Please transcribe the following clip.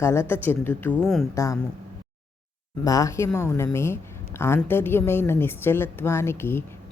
కలత చెందుతూ ఉంటాము. బాహ్య మౌనమే ఆంతర్యమైన నిశ్చలత్వానికి.